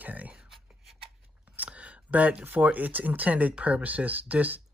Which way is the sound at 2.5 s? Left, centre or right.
Right.